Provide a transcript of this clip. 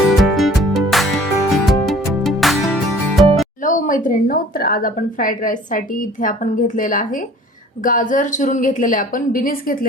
Hello मैत्रिणींनो, तर आज आपण फ्राईड राईससाठी इथे आपण घेतलेला आहे गाजर चिरून घेतलेले, आपण बिनीस घेतले.